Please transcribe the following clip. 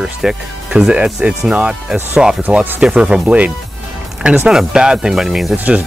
Stick because it's not as soft. It's a lot stiffer of a blade. And it's not a bad thing by any means. It's just